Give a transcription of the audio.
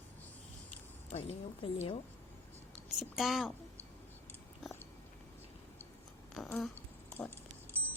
ไปเร็วไปเร็ว 19เออกด